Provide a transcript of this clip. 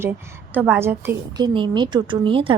তো বাজার থেকে নেমে টোটো নিয়ে।